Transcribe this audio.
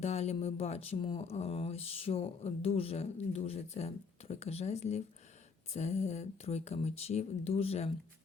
Далі ми бачимо, що дуже-дуже це тройка жезлів, це тройка мечів, дуже.